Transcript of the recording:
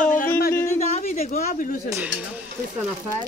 L'armadio di Davide con apri lui si illumina. Questa è una.